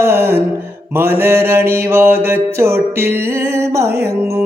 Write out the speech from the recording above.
മലരണിവാകച്ചോട്ടിൽ മയങ്ങും.